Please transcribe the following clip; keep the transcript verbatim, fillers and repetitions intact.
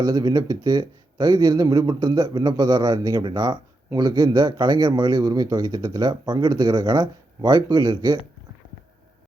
அல்லது விண்ணப்பித்து தகுதி இருந்து விடுபட்டிருந்த விண்ணப்பதாரராக இருந்தீங்க அப்படின்னா உங்களுக்கு இந்த கலைஞர் மகளிர் உரிமை தொகை திட்டத்தில் பங்கெடுத்துக்கிறதுக்கான வாய்ப்புகள் இருக்குது.